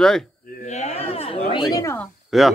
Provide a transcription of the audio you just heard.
Today? Yeah, rain and all. Yeah.